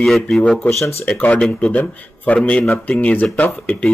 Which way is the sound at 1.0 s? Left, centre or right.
Left.